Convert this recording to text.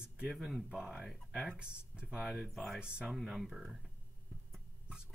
Given by x divided by some number.